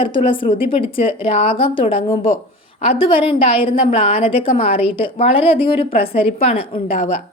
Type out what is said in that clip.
ചേർത്തുള്ള ശ്രുതി പിടിച്ച് രാഗം തുടങ്ങുമ്പോൾ അതുവരെ ഉണ്ടായിരുന്ന മ്ലാനതയൊക്കെ മാറിയിട്ട് വളരെയധികം ഒരു പ്രസരിപ്പാണ് ഉണ്ടാവുക.